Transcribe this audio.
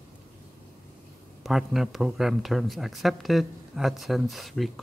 Partner program terms accepted. AdSense.